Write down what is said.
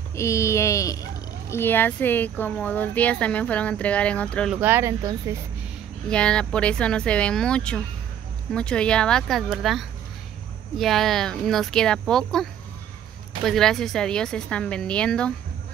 Y hace como 2 días también fueron a entregar en otro lugar, entonces ya por eso no se ven mucho, mucho ya vacas, ¿verdad? Ya nos queda poco, pues gracias a Dios se están vendiendo.